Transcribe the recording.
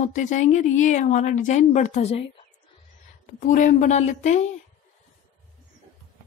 होते जाएंगे और ये हमारा डिजाइन बढ़ता जाएगा। तो पूरे में बना लेते हैं।